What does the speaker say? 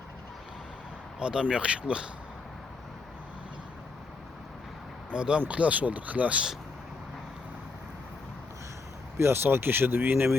Adam yakışıklı. Adam klas oldu, klas. Bir hastalık geçirdi, bir iğne.